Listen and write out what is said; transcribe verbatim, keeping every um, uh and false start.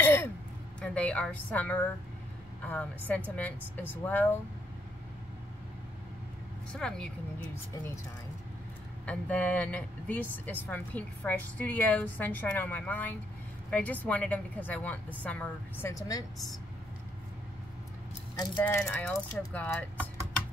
And they are summer um, sentiments as well. Some of them you can use anytime. And then this is from Pinkfresh Studios, Sunshine on My Mind. But I just wanted them because I want the summer sentiments. And then I also got